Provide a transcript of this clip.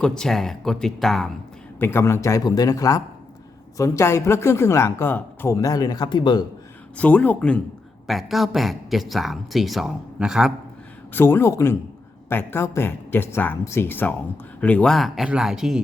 กดแชร์ กดติดตาม เป็นกำลังใจให้ผมด้วยนะครับ สนใจพระเครื่องเครื่องรางก็โทรมาได้เลยนะครับที่เบอร์ 061 898 7342 นะครับ 061 898 7342 หรือว่า add ไลน์ที่